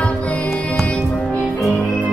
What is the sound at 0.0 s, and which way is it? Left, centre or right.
Music, left.